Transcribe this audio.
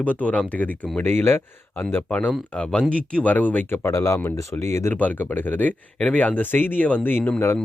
21ஆம் தேதிக்கும் இடையில அந்த பணம் வங்கிக்கு வரவு வைக்கப்படலாம் என்று சொல்லி எதிர்பார்க்கப்படுகிறது. எனவே அந்த செய்தியை வந்து இன்னும் நலன்.